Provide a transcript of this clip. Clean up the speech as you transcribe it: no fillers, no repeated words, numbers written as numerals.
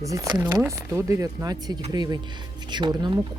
За ціною 119 гривень в чорному.